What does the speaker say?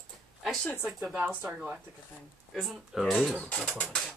Actually, it's like the Battlestar Galactica thing, isn't? Oh.